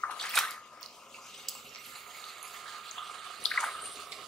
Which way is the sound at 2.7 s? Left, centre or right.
Centre.